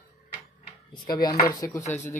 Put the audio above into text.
इसका भी अंदर से कुछ ऐसे।